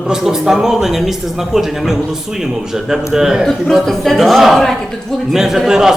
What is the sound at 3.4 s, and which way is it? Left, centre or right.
Speech, centre.